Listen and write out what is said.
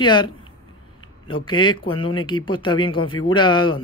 Lo que es cuando un equipo está bien configurado.